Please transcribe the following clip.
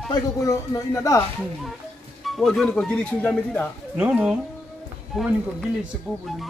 Pay ko no ina ɗa. Wo jooni ko gilik sun jammitiɗa? Non, non. Ko woni ko gilik so ɓuuɓu ɗum.